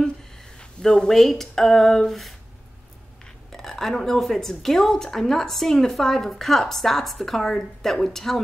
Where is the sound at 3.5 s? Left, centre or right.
Centre.